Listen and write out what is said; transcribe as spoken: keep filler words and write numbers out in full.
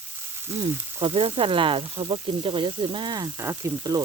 อืมข่อยเป็นจั่งซั้นล่ะถ้าข่อยบ่กินเจ้าก็อย่าซื้อมาก็เอาถิ่มไปโลด.